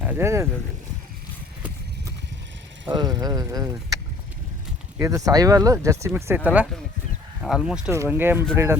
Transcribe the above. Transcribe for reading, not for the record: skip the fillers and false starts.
ಅದೇ ಅದೇ ಅದೇ ಅದೇ. ಹೌದು ಹೌದು ಹೌದು. ಇದು ಸಾಹಿವಾಲ್ ಜರ್ಸಿ ಮಿಕ್ಸ್ ಐತಲ್ಲ? Almost Rangayya bread.